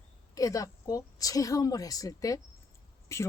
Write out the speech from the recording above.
깨닫고 체험을 했을 때.